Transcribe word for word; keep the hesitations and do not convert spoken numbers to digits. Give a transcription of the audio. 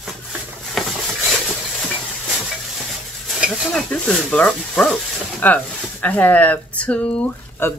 I feel like this is broke. Oh, I have two of